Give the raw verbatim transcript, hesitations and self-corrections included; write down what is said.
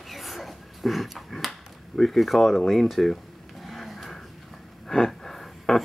We could call it a lean-to.